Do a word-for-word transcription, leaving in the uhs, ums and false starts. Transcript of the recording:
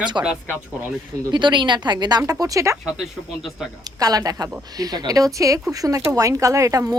করা। প্লাস কাজ করা, অনেক সুন্দর। ভিতরে ইনার থাকবে। দামটা পড়ছে এটা সাতাইশশো পঞ্চাশ টাকা। কালার দেখাবো। তিনটা। এটা হচ্ছে খুব সুন্দর একটা ওয়াইন কালার, এটা।